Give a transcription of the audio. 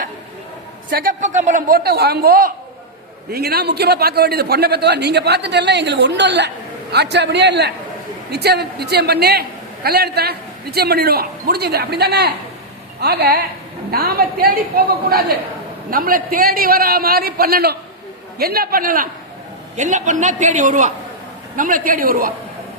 சிகப்பு கம்பளம் போட்டு வாங்கோ. நீங்க தான் முக்கியமா பார்க்க வேண்டியது. பொண்ணை பத்தவா நீங்க பார்த்துட்டு எல்லாம் எங்களுக்கு ஒன்றும் இல்லை, ஆட்சேபனையே இல்லை. நிச்சயம் பண்ணி கல்யாணத்தை நிச்சயம் பண்ணிடுவோம், முடிஞ்சது. அப்படிதானே? ஆக நாம தேடி போக கூடாது, நம்மளை தேடி வர மாதிரி பண்ணணும். என்ன பண்ணலாம்? என்ன பண்ணா தேடி வருவா, நம்மளை தேடி வருவா.